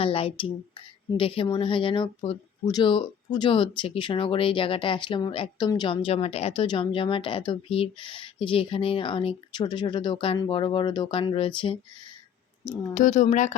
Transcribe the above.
Lighting দেখে মনে হয় যেন পুজো পুজো হচ্ছে। কৃষ্ণনগরে এই জায়গাটায় আসলে একদম জমজমাট, এত জমজমাট, এত ভিড়। যে এখানে অনেক ছোট ছোট দোকান, বড় বড় দোকান রয়েছে। তো তোমরা।